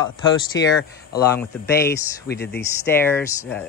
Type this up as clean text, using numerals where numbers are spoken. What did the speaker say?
Post here, along with the base. We did these stairs.